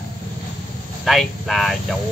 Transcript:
Đây là chậu.